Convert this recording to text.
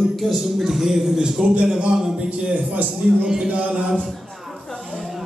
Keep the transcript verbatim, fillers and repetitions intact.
Kussen moeten geven, dus ik hoop dat je een beetje vaseline op gedaan hebt.